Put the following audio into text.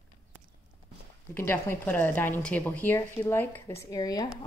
You can definitely put a dining table here if you'd like, this area.